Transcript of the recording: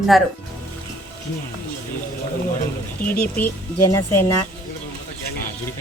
ఉన్నారు. టీడీపీ, జనసేన.